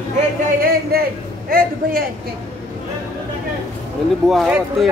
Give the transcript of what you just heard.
Ini buah apa?